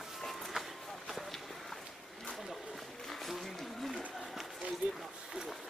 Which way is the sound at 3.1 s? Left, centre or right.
Centre.